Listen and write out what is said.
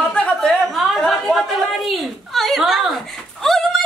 गते गते। हां, गते गते मारी। हां।